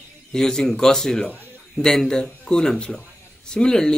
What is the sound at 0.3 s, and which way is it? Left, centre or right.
Speech, centre.